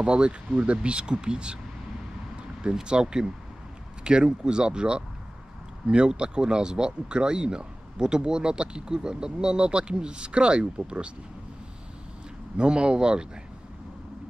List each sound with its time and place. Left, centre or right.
0.0 s speech: right
2.6 s speech: right
12.5 s speech: right